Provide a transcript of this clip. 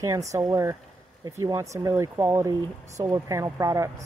Solar if you want some really quality solar panel products.